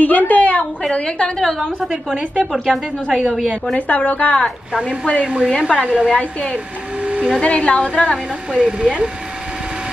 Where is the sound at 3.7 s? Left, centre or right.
Left.